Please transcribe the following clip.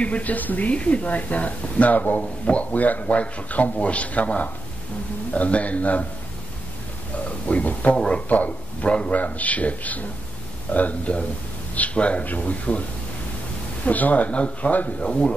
Would just leave you like that? No, well, what we had to wait for convoys to come up, and then we would borrow a boat, row round the ships, and scrounge all we could. Because I had no clothing, all.